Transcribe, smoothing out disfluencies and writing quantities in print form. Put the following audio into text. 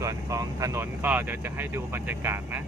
ส่วนของถนนก็เดี๋ยวจะให้ดูบรรยากาศนะ